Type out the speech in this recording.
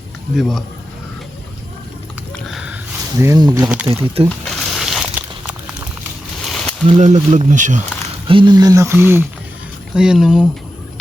Di ba? Then, maglakad tayo dito. Nalalaglag na siya. Ay, nanlalaki. Ayan oh.